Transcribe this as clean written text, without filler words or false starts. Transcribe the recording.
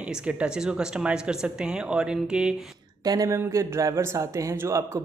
इसके टचेस को कस्टमाइज़ कर सकते हैं और इनके 10 mm के ड्राइवर्स आते हैं जो आपको।